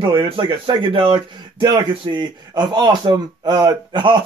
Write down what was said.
It's like a psychedelic delicacy of awesome